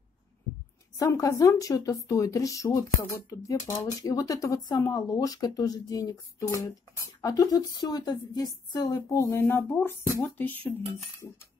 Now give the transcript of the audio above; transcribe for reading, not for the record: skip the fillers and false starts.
Сам казан что-то стоит, решетка, вот тут две палочки. И вот эта вот сама ложка тоже денег стоит. А тут вот все это, весь целый полный набор, всего 1200.